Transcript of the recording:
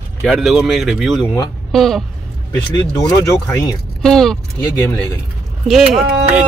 यार देखो मैं एक रिव्यू दूंगा। पिछली दोनों जो खाई हैं ये गेम ले गई। ये।